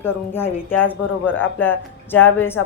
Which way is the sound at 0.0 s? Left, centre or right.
Centre.